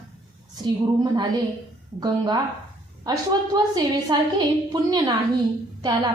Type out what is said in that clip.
श्री गुरु म्हणाले, गंगा, अश्वत्थ सेवेसारखे पुण्य नाही. त्याला.